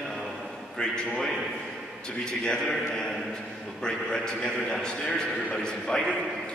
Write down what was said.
Great joy to be together, and we'll break bread together downstairs. Everybody's invited.